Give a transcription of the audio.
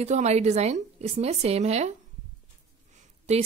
तो हमारी डिज़ाइन इसमें सेम है। तो ये।